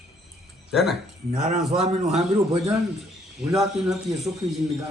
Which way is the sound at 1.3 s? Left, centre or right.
Right.